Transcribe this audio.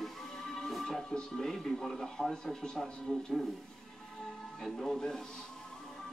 In fact, this may be one of the hardest exercises we'll do. And know this.